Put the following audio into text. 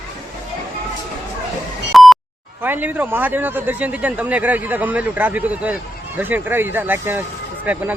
Finally મિત્રો, મહાદેવના તો દર્શન થઈ ગયા ને તમને કરાવી દીધા. ગમે એટલું ટ્રાફિક હતું તો દર્શન કરાવી દીધા. લાઈક, સબસ્ક્રાઈબ કરી.